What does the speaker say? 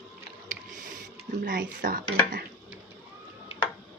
น้ำลายสอเลยค่ะ